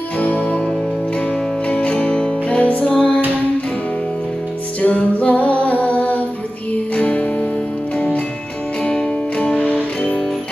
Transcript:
'Cause I'm still in love with you.